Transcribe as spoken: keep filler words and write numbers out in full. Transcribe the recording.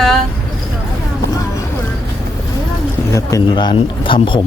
นี่ก็เป็นร้านทำผม